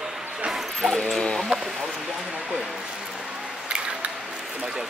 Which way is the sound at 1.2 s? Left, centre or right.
Centre.